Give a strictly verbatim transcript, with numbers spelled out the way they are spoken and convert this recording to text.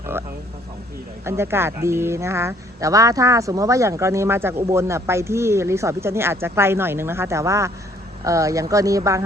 ทั้งทั้งสองที่เลย บรรยากาศดีนะคะ แต่ว่าถ้าสมมติว่าอย่างกรณีมาจากอุบลน่ะไปที่รีสอร์ทพี่จอนนี่อาจจะไกลหน่อยหนึ่งนะคะ แต่ว่า เอ่ออย่างกรณีบาง